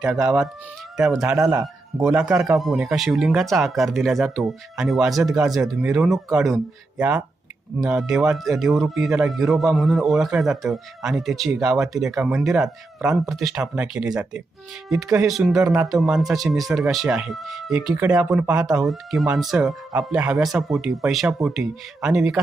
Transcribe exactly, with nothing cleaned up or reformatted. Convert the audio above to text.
त्या गावात त्या झाडाला गोलाकार कापून एका शिवलिंगाचा आकार दिला जातो आणि वाजत गाजत मिरवणूक काढून या न देवा देवरूपी त्याला गिरोबा म्हणून ओळखलं जातं आणि त्याची गावातील एका मंदिरात प्राणप्रतिष्ठापना केली जाते. इतकं हे सुंदर नातं माणसाचे निसर्गाशी आहे. एकीकडे आपण पाहत आहोत की माणसं आपल्या हव्यासापोटी, पैशापोटी आणि विकास.